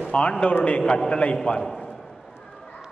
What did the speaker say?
ஆண்டவருடைய கட்டளை பாருங்கள்.